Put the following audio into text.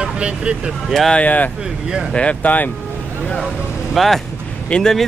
Playing cricket. Yeah. Yeah. They have time. Yeah. But in the middle.